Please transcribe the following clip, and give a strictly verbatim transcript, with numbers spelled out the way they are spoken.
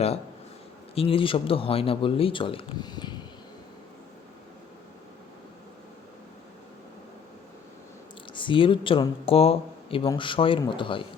ইংরেজি শব্দ হয় না বললেই চলে। সি এর উচ্চারণ ক এবং স এর মতো হয়।